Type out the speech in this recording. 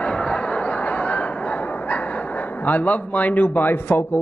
I love my new bifocal.